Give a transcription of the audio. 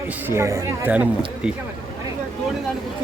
എന്താണ് മത്തി.